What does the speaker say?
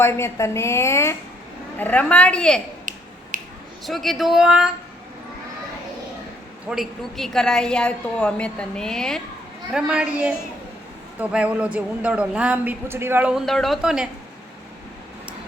અમે તને રમાડીએ. શું કીધું? થોડીક ટૂંકી કરાઈ આવે તો અમે તને રમાડીએ. તો ભાઈ, ઓલો જે ઉંદરડો, લાંબી પૂંછડીવાળો ઉંદરડો હતો ને.